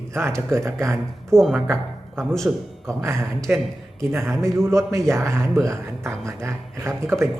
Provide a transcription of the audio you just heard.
แล้วอาจจะเกิดอาการพ่วงมากับความรู้สึกของอาหาร เช่น กินอาหารไม่รู้รสไม่อยากอาหารเบื่ออาหารตามมาได้นะครับ นี่ก็เป็น